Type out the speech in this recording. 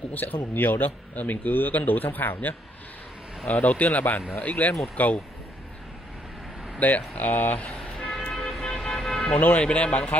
Cũng sẽ không được nhiều đâu, mình cứ cân đối tham khảo nhé. Đầu tiên là bản XLS một cầu. Đây ạ, màu nâu này bên em bán khá.